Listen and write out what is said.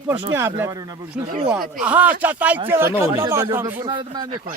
Поршня, блядь, шліфували. Ага, це та й ціла Шановні. кандала там. Бо навіть мене не хоче.